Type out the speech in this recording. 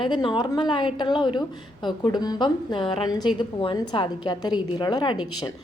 അതായത് നോർമലായിട്ടുള്ള ഒരു കുടുംബം റൺ ചെയ്ത് പോകാൻ സാധിക്കാത്ത രീതിയിലുള്ള ഒരു അഡിക്ഷൻ.